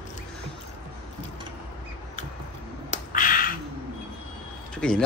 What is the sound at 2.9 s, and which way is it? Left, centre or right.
Finger snapping, left.